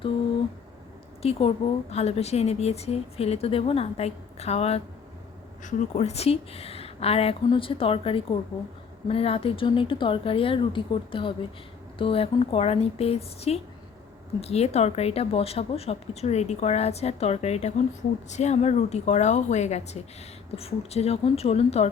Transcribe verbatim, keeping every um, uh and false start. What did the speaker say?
তো কী করব, ভালোবেসে এনে দিয়েছে, ফেলে তো দেবো না, তাই খাওয়া শুরু করেছি। আর এখন হচ্ছে তরকারি করব, মানে রাতের জন্য একটু তরকারি আর রুটি করতে হবে। তো এখন কড়া নিতে এসেছি, গিয়ে তরকারিটা বসাবো, সব কিছু রেডি করা আছে। আর তরকারিটা এখন ফুটছে, আমার রুটি করাও হয়ে গেছে। তো ফুটছে যখন, চলুন তরকারি।